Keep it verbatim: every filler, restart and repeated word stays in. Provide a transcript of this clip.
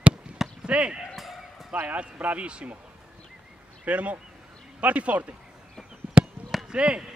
Sì. Vai, bravissimo. Fermo. Parti forte. Sì.